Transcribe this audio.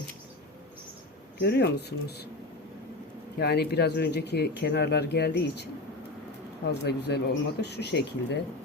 Görüyor musunuz? Yani biraz önceki kenarlar geldiği için fazla güzel olmadı. Şu şekilde.